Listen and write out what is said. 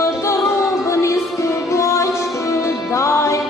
Дробный скибочкы, дай.